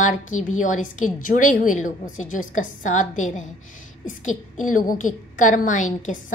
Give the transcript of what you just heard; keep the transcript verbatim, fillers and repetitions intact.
की भी और इसके जुड़े हुए लोगों से जो इसका साथ दे रहे हैं, इसके इन लोगों के कर्मा इनके।